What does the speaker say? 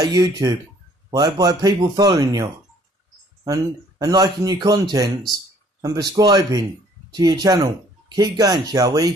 YouTube, right, by people following you and liking your contents and subscribing to your channel. Keep going, shall we?